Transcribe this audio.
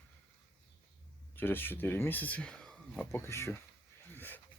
Через 4 місяці, а поки що.